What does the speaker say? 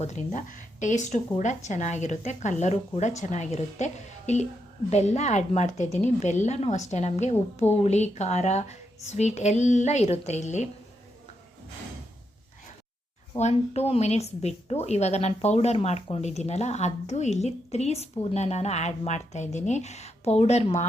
ಹಾಕೋದ್ರಿಂದ ಟೇಸ್ಟು ಕೂಡ ಚೆನ್ನಾಗಿರುತ್ತೆ, ಕಲ್ಲರು ಕೂಡ ಚೆನ್ನಾಗಿರುತ್ತೆ. ಇಲ್ಲಿ ಬೆಲ್ಲ ಆ್ಯಡ್ ಮಾಡ್ತಾಯಿದ್ದೀನಿ. ಬೆಲ್ಲನೂ ಅಷ್ಟೇ, ನಮಗೆ ಉಪ್ಪು, ಹುಳಿ, ಖಾರ, ಸ್ವೀಟ್ ಎಲ್ಲ ಇರುತ್ತೆ ಇಲ್ಲಿ. 1-2 ಮಿನಿಟ್ಸ್ ಬಿಟ್ಟು ಇವಾಗ ನಾನು ಪೌಡರ್ ಮಾಡ್ಕೊಂಡಿದ್ದೀನಲ್ಲ, ಅದು ಇಲ್ಲಿ 3 ಸ್ಪೂನ್ನ ನಾನು ಆ್ಯಡ್ ಮಾಡ್ತಾಯಿದ್ದೀನಿ. ಪೌಡರ್.